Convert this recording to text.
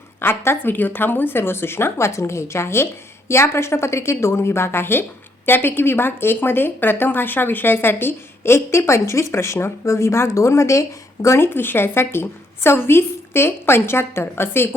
आत्ताच व्हिडिओ थांबून सर्व सूचना वाचून घ्यायच्या आहेत. या प्रश्नपत्रिकेत दोन विभाग आहेत. त्यापैकी विभाग 1मध्ये प्रथम भाषा विषयासाठी 1 ते 25 प्रश्न व विभाग 2मध्ये गणित विषयासाठी 26 ते 75 असे एकूण.